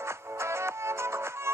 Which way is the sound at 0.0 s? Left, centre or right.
Right.